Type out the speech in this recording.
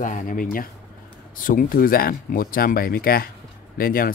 Già nhà mình nhá. Súng thư giãn 170k. Lên cho em là.